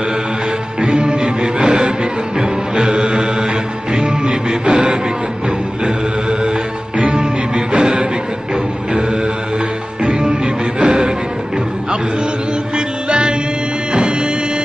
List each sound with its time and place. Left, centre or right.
0.7 s music: right
7.2 s music: right
10.0 s music: right
12.7 s music: right